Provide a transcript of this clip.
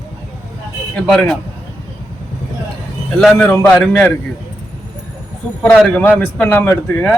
இங்க பாருங்க, எல்லாமே ரொம்ப அருமையாக இருக்குது, சூப்பராக இருக்குமா. மிஸ் பண்ணாமல் எடுத்துக்கோங்க.